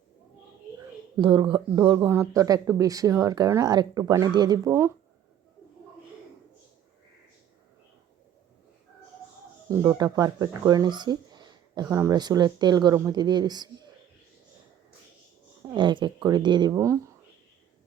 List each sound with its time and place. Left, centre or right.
1.1 s speech: centre
9.6 s speech: centre
15.7 s speech: centre